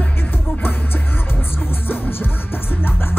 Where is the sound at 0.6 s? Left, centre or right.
Left.